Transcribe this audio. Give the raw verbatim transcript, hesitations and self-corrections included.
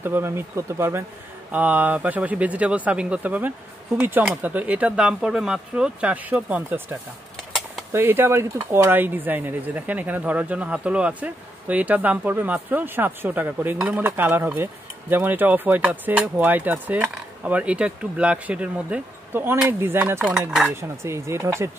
পারবেন, মিট করতে পারবেন, পাশাপাশি ভেজিটেবল সার্ভিং করতে পারবেন, খুবই চমৎকার। তো এটার দাম পড়বে মাত্র চারশো পঞ্চাশ টাকা। তো এটা আবার কিন্তু কড়াই ডিজাইনের, এই যে দেখেন এখানে ধরার জন্য হাতলও আছে। তো এটার দাম পড়বে মাত্র সাতশো টাকা করে। এগুলোর মধ্যে কালার হবে, যেমন এটা অফ হোয়াইট আছে, হোয়াইট আছে, আবার এটা একটু ব্ল্যাক শেডের মধ্যে। তো অনেক ডিজাইন আছে, অনেক ভেরিয়েশন আছে। এই যে এটা হচ্ছে।